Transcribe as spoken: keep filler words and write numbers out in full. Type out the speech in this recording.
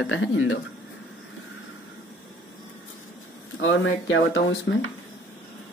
जाता है इंदौर। और मैं क्या बताऊं इसमें।